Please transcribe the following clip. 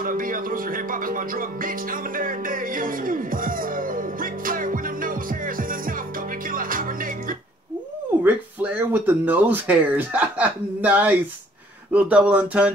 Be a loser, hip hop is my drug, bitch. I'm an everyday user. Ric Flair with them nose hairs and enough dope to kill a hibernating. Ooh, Ric Flair with the nose hairs. Nice. Little double entendre.